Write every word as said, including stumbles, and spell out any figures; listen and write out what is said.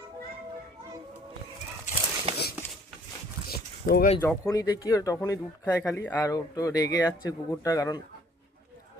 তো গাইস, যখনই দেখি ও তখনই দুধ খায় খালি, আর ও তো রেগে যাচ্ছে কুকুরটা, কারণ।